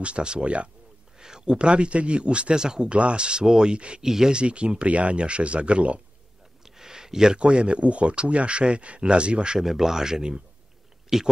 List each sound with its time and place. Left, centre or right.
0.0 s speech: right
1.1 s speech: right
2.5 s speech: right
2.9 s speech: right
4.0 s speech: centre
4.3 s speech: right
6.6 s a sound: centre
7.3 s speech: right
9.6 s speech: centre